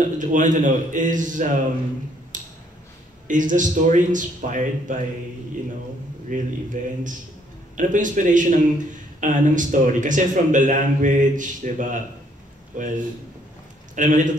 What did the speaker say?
Wanted to know, is the story inspired by real events? Ano po yung inspiration ng story? Kasi from the language, di ba? Well, alam mo ito.